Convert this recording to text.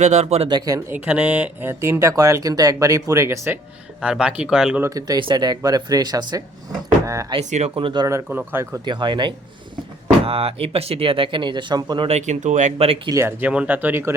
দেওয়ার পরে দেখেন এখানে তিনটা কয়েল কিন্তু একবারেই পুড়ে গেছে, আর বাকি কয়েলগুলো কিন্তু এই সাইডে একবারে ফ্রেশ আছে। আইসিরও কোনো ধরনের কোনো ক্ষয়ক্ষতি হয় নাই। এই পাশে দিয়ে দেখেন এই যে সম্পূর্ণটাই কিন্তু একবারে ক্লিয়ার, যেমনটা তৈরি করে।